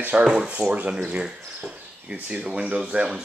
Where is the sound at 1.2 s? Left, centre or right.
Centre.